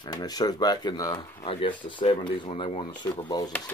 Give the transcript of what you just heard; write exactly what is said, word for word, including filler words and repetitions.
And it shows back in the, I guess, the seventies when they won the Super Bowls and stuff.